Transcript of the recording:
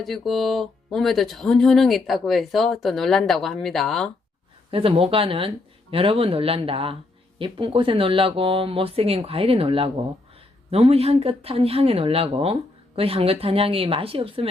가지고 몸에도 좋은 효능이 있다고 해서 또 놀란다고 합니다. 그래서 모과는 여러 번 놀란다. 예쁜 꽃에 놀라고 못생긴 과일에 놀라고 너무 향긋한 향에 놀라고 그 향긋한 향이 맛이 없으면.